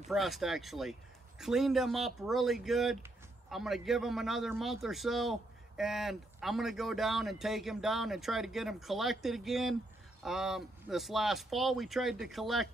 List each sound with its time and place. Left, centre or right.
0.1 s speech: centre